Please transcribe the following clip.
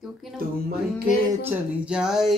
क्योंकि ना तू मायके चली जाए।